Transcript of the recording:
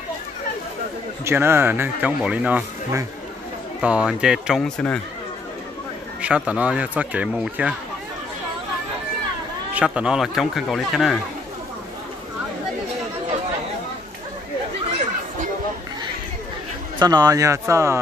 Ntsia na, neeg coob npaum li no, neeg tos nce roob xwb na. Sab tom no yog txoj kev mus thiab. Sab tom no los coob kawg nkaus li thiab na. Txoj no yog txoj